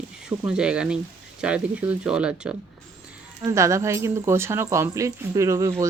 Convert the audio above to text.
শুকনো জায়গা নেই, চারিদিকে শুধু জল আর জল। দাদাভাই কিন্তু গোছানো কমপ্লিট, বেরোবে।